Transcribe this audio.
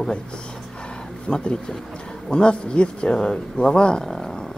Пугайтесь. Смотрите, у нас есть глава.